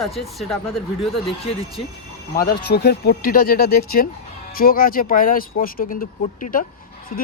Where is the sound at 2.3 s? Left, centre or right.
Left.